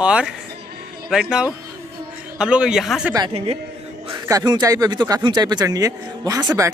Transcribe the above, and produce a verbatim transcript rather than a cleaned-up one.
और right now हम लोग यहाँ से बैठेंगे, काफ़ी ऊंचाई पे, अभी तो काफ़ी ऊंचाई पे चढ़नी है, वहाँ से बैठ।